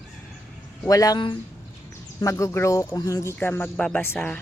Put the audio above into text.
Walang mag-grow kung hindi ka magbabasa.